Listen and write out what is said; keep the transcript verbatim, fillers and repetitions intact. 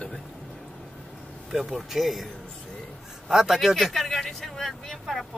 ¿Pero por qué? No sé. Ah, Tiene que cargar el celular bien para poder.